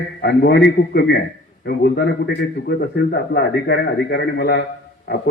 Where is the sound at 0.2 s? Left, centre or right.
Left.